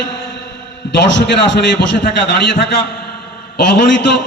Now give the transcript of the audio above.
দর্শকের আসনে বসে থাকা, দাঁড়িয়ে থাকা অগণিত।